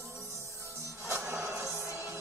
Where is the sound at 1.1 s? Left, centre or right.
Right.